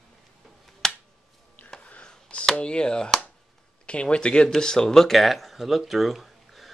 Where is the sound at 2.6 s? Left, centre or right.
Left.